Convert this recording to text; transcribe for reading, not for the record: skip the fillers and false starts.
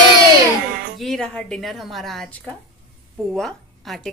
ये रहा डिनर हमारा आज का, पुआ आटे।